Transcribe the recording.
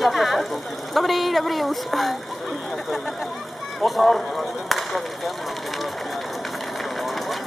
Dobrý, dobrý už. Pozor!